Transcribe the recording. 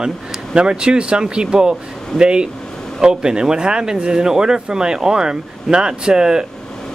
Number two, some people, they open. And what happens is, in order for my arm not to